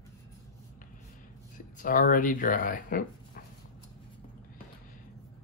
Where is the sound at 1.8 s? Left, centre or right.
Left.